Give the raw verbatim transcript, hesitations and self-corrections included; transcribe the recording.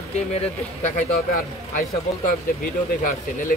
দিয়ে মেরে দেখাইতে হবে, আর আইসা বলতে হবে যে ভিডিও দেখে আসছে, নাহলে।